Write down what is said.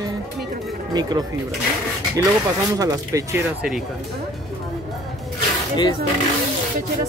Microfibra. Microfibra. Y luego pasamos a las pecheras, Erika. Estas son pecheras.